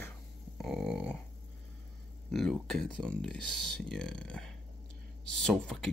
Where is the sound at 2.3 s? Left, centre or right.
Centre.